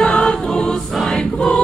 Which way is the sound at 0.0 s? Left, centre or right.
Centre.